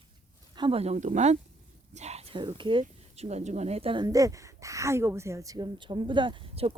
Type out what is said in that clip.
한 번 정도만. 자, 제가 이렇게 중간중간에 따는데 다 이거 보세요. 지금 전부 다.